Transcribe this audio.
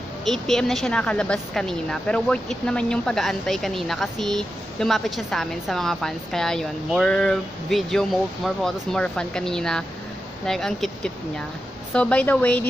8 p.m. na siya nakalabas kanina. Pero worth it naman yung pag-aantay kanina kasi lumapit siya sa amin sa mga fans. Kaya yun, more video, more photos, more fun kanina. Like, ang cute-cute niya. So, by the way,